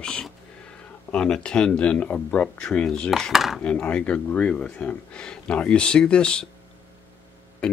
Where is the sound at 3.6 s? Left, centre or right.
Centre.